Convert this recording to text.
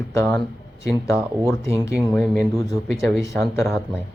ताण, चिंता, ओव्हरथिंकिंगमुळे मेंदू झोपेच्या वेळी शांत राहत नाही.